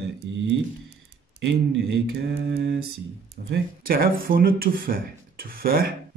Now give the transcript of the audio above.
انعكاسي. صافي. تعفن التفاح. التفاح.